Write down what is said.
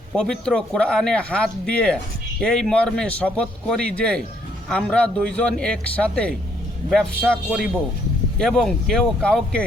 পবিত্র কোরআনে হাত দিয়ে এই মর্মে শপথ করি যে আমরা দুইজন একসাথে ব্যবসা করিব এবং কেউ কাউকে।